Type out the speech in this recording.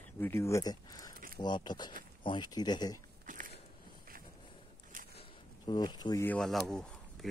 Video है वो आप तक पहुंचती रहे। तो दोस्तों ये वाला वो।